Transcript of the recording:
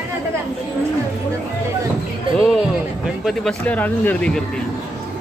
हो, गणपती बसल्यावर अजून गर्दी करतील.